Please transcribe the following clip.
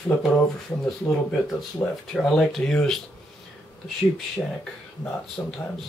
Flip it over from this little bit that's left here. I like to use the sheepshank knot sometimes.